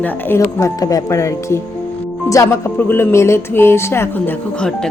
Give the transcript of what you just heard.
না, এরকম একটা ব্যাপার আর কি। জামা কাপড়গুলো মেলে ধুয়ে এসে এখন দেখো ঘরটা।